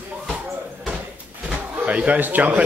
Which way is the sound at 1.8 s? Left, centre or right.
Right.